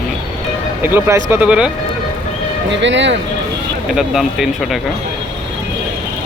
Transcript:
এগুলো প্রাইস কত করে? নেবেন? এটার দাম 300 টাকা।